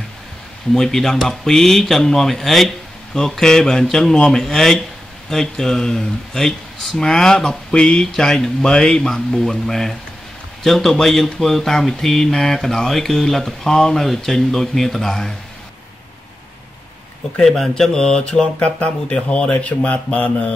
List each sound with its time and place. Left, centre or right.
0.7 s speech: centre
17.4 s speech: centre; by 20.5 s left